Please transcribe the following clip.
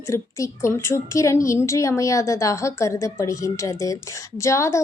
திருப்திக்கும் சுக்கிரன் இன்றியமையாததாக கருதப்படுகின்றது. ஜாதக.